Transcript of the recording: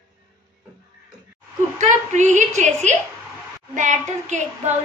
Cooker preheat చేసి batter cake bowl.